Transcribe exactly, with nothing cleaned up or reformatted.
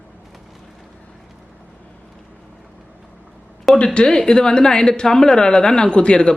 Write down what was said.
போட்டுட்டு இது வந்து நான் இந்த டம்ளரால் தான் நான் குத்தி எடுக்க.